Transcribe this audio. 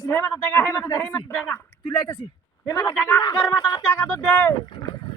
হে মাথা দেখা, হে মাথা, হে মাথা দেখা। তুই লাইতাছি। হে মাথা দেখা, কার মাথা দেখা তো দে।